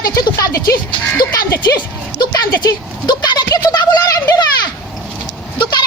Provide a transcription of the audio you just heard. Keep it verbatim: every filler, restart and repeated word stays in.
দিচ্ছিস, দোকান দিচ্ছিস, দোকান দিচ্ছিস, দোকান দিচ্ছিস, দোকানে কিছু দাবুলা রাখবি না দোকানে।